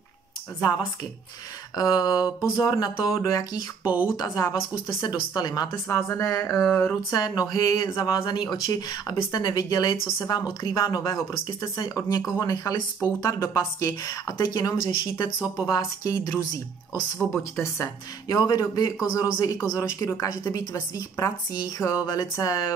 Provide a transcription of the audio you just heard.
Závazky. Pozor na to, do jakých pout a závazků jste se dostali. Máte svázané ruce, nohy, zavázané oči, abyste neviděli, co se vám odkrývá nového. Prostě jste se od někoho nechali spoutat do pasti a teď jenom řešíte, co po vás chtějí druzí. Osvoboďte se. Jo, vy kozorozi i kozorožky dokážete být ve svých pracích velice